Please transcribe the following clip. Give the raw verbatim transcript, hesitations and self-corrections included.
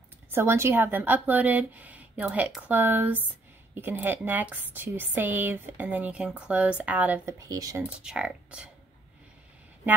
So once you have them uploaded, you'll hit close. You can hit next to save, and then you can close out of the patient's chart. Now